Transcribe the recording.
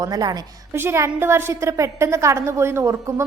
തോന്നലാണ്. പക്ഷെ 2 വർഷം ഇത്ര പെട്ടെന്ന് കടന്നുപോയി എന്ന് ഓർക്കുമ്പം.